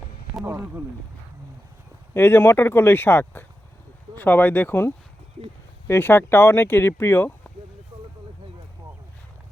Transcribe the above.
এই যে মটর কলই শাক, সবাই দেখুন, এই শাকটা অনেকেরই প্রিয়।